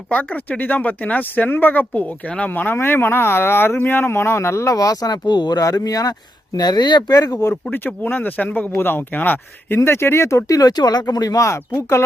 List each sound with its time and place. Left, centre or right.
0.1 s speech: left
2.5 s speech: left
7.7 s speech: left
10.5 s speech: left